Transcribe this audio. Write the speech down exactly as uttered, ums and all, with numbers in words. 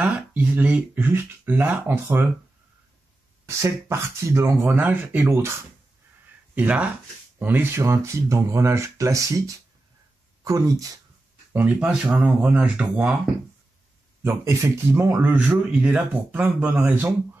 Là, il est juste là entre cette partie de l'engrenage et l'autre. Et là, on est sur un type d'engrenage classique, conique. On n'est pas sur un engrenage droit. Donc effectivement, le jeu, il est là pour plein de bonnes raisons.